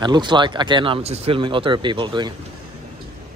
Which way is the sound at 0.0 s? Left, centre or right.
Centre.